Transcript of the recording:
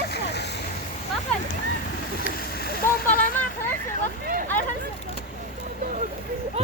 Bakın. Bombalama arkadaşlar bak. Arkadaşlar.